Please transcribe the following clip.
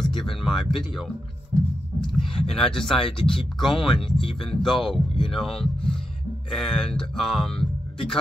Given my video. And I decided to keep going even though, you know, and because.